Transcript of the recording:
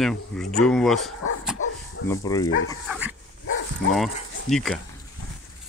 Ждем вас на проверку. Но, Ника.